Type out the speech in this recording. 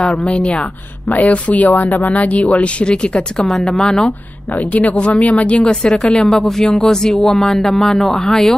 Armenia. Maelfu ya waandamanaji walishiriki katika maandamano na wengine kuvamia majengo ya serikali ambapo viongozi wa maandamano hayo.